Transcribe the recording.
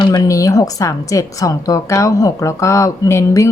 วันนี้ 6 3 7 2 ตัว 96 แล้วก็เน้นวิ่ง